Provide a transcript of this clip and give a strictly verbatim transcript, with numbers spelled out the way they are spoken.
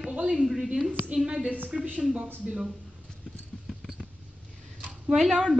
All ingredients in my description box below. While our